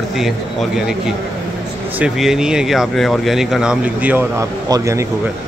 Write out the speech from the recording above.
पड़ती हैं ऑर्गेनिक की। सिर्फ ये नहीं है कि आपने ऑर्गेनिक का नाम लिख दिया और आप ऑर्गेनिक हो गए।